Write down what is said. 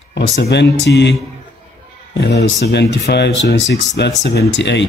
Or 70, 75, 76, that's 78.